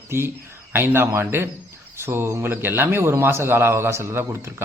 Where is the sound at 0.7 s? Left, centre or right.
Right.